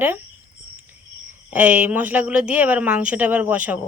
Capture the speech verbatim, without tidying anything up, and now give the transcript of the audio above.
এই মশলাগুলো দিয়ে এবার মাংসটা এবার বসাবো।